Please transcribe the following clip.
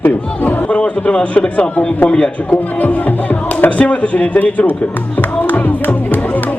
Переможець отримає ще так само по м'ячику. А всі вистачені, тяніть руки.